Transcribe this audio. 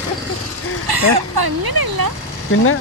അങ്ങനല്ല. പിന്നെ?